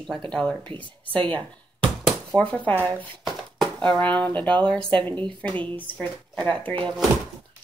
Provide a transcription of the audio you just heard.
Like $1 a piece. So yeah, 4 for $5, around $1.70 for these. I got 3 of them.